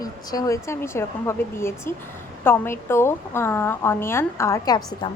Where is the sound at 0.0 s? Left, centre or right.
Centre.